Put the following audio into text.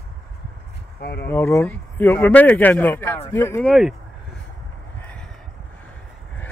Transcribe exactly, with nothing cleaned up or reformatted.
Hold on. Hold on. You're up with me again, look. You're up with me.